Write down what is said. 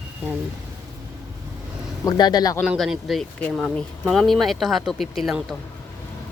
Yan. Magdadala ko ng ganito kay mami. Mga mima, ito ha, 250 lang to.